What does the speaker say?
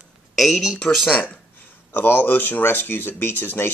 80% of all ocean rescues at beaches